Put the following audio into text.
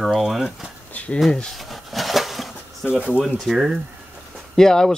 Are all in it. Jeez. Still got the wood interior. Yeah, I was.